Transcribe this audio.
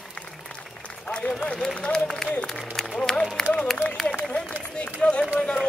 Jajamän, det är så här det går till. Och de här bilarna, de är egenhändigt snickrade hemma i garaget.